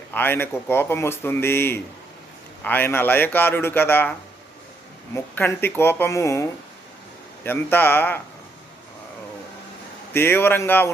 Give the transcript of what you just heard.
ఆయనకు కోపం వస్తుంది. ఆయన లయకారుడు కదా. ముక్కంటి కోపము ఎంత తీవ్రంగా.